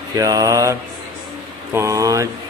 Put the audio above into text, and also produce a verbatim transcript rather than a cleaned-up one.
चार, पाँच।